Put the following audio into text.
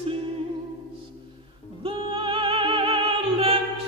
Sings. There let